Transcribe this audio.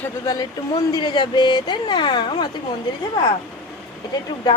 সাথে তাহলে একটু মন্দিরে যাবে, তাই না? আমার তুই মন্দিরে যাবা? এটা একটু।